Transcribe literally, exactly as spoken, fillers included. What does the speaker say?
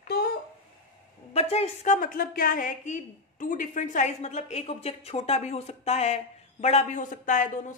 तो बच्चा इसका मतलब क्या है कि to different size मतलब एक ऑब्जेक्ट छोटा भी हो सकता है, बड़ा भी हो सकता है, दोनों।